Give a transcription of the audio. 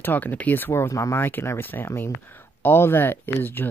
Talking to PS4 with my mic and everything. I mean, all that is just.